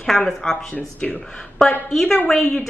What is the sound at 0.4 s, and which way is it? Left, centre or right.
Speech, centre.